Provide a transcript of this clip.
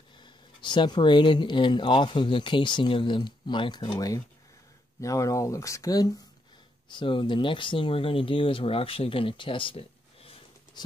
Separated and off of the casing of the microwave. Now it all looks good. So the next thing we're going to do is we're actually going to test it.